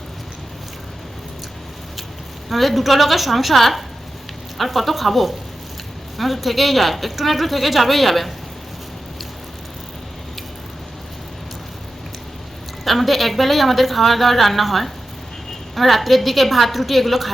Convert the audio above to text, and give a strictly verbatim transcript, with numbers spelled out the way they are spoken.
আমাদের দুটো লোকের সংসার, আর কত খাবো, আমাদের থেকেই যায়, একটু না একটু থেকে যাবেই যাবে। তার মধ্যে একবেলাই আমাদের খাওয়া দাওয়া রান্না হয়, আমরা রাত্রের দিকে ভাত রুটি এগুলো খাই।